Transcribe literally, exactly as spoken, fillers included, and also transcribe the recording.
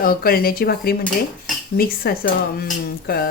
कळण्याची भाकरी म्हणजे मिक्स असं क.